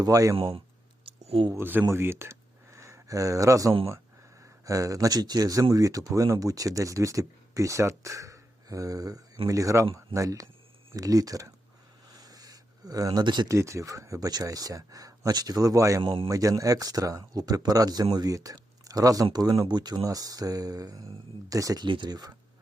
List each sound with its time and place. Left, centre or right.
0.0 s speech: right
1.5 s speech: right
12.1 s a sound: right
13.2 s speech: right
13.5 s speech: right
20.0 s speech: right
21.8 s speech: right